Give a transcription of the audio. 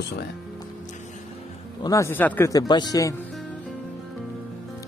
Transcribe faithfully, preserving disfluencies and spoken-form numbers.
У нас здесь открытый бассейн.